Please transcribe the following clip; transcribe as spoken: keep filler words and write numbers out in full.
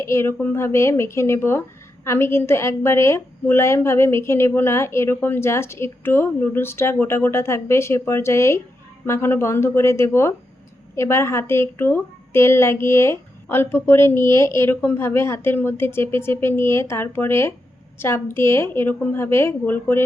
এরকমভাবে মেখে নেব। আমি কিন্তু একবারে মুলায়মভাবে মেখে নেব না, এরকম জাস্ট একটু নুডলসটা গোটা গোটা থাকবে সে পর্যায়েই মাখানো বন্ধ করে দেব। এবার হাতে একটু তেল লাগিয়ে অল্প করে নিয়ে এরকমভাবে হাতের মধ্যে চেপে চেপে নিয়ে তারপরে চাপ দিয়ে এরকমভাবে গোল করে।